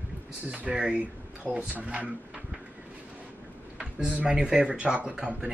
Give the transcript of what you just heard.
This is very wholesome. This is my new favorite chocolate company.